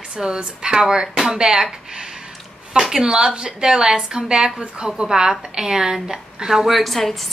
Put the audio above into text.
EXO's Power comeback. Fucking loved their last comeback with Ko Ko Bop, and now we're excited to